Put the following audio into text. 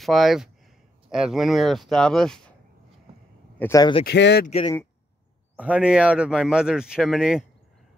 5 as when we were established. It's I was a kid getting honey out of my mother's chimney.